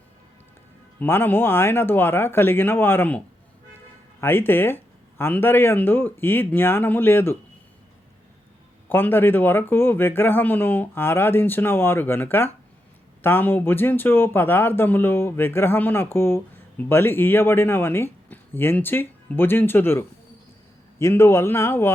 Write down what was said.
మనము ఆయన ద్వారా కలిగిన వారము. అయితే అందరియందు ఈ జ్ఞానము లేదు. కొందరిది వరకు విగ్రహమును ఆరాధించిన వారు గనుక తాము భుజించు పదార్థములు విగ్రహమునకు బలి ఇయ్యబడినవని ఎంచి భుజించుదురు. ఇందువలన.